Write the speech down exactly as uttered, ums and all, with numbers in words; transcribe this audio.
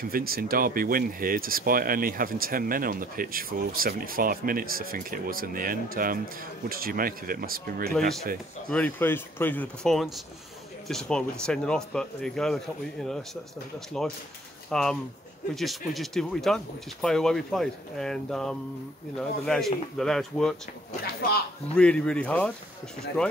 Convincing Derby win here, despite only having ten men on the pitch for seventy-five minutes, I think it was in the end. Um, what did you make of it? Must have been really pleased, happy. Really pleased, pleased with the performance. Disappointed with the sending off, but there you go. They can't, you know, that's, that's, that's life. Um, we just we just did what we done. We just played the way we played, and um, you know the lads the lads worked really really hard, which was great.